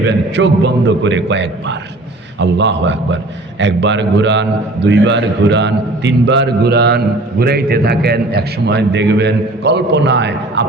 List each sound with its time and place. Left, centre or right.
0.3 s a man's voice: right